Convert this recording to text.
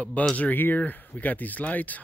Buzzer here. We got these lights.